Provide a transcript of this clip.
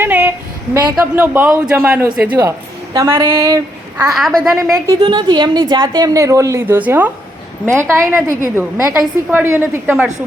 ને મેકઅપનો બહુ જમાનો છે. જુઓ, તમારે આ બધાને મેં કીધું નથી, એમની જાતે એમને રોલ લીધો છે હો. મેં કાંઈ નથી કીધું, મેં કાંઈ શીખવાડ્યું નથી કે તમારે શું.